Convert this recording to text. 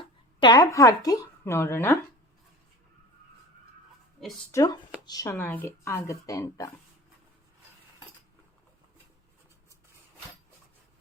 Tab ಹಾಕಿ ನೋಡೋಣ ಎಷ್ಟು ಚೆನ್ನಾಗಿ ಆಗುತ್ತೆ ಅಂತ.